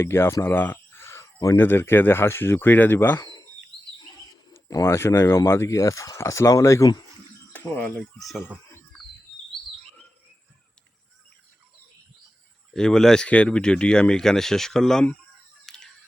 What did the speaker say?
গিয়ে আপনারা অন্যদেরকে দেখার সুযোগ করে দিবা। আমার শোনাই মামা, আসসালামু আলাইকুম। ওয়ালাইকুম সালাম। এই বলে আজকের ভিডিওটি আমি এখানে শেষ করলাম।